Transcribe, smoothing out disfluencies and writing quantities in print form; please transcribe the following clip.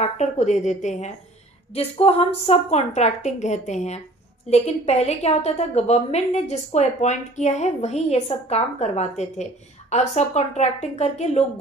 को दे देते हैं, जिसको हम सब कॉन्ट्रैक्टिंग कहते हैं। लेकिन पहले क्या होता था, गवर्नमेंट ने जिसको अपॉइंट किया है वही ये सब काम करवाते थे। अब सब कॉन्ट्रैक्टिंग करके लोग।